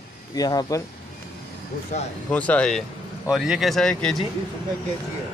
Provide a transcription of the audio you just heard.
यहाँ पर भूसा है ये। और ये कैसा है केजी? 20 रुपये केजी है।